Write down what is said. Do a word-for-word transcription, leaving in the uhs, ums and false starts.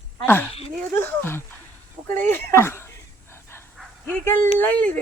ಅಲ್ಲಿ ಇಳಿಯೋದು, ಪುಕಡೆ ಹೀಗೆಲ್ಲ ಇಳಿಬೇಕು.